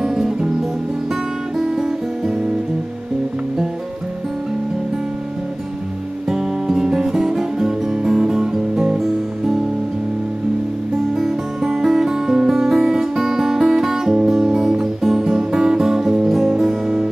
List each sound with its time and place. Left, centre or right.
0.0 s music: centre
1.6 s music: centre
6.2 s guitar: centre
11.1 s music: centre
14.5 s guitar: centre
15.0 s music: centre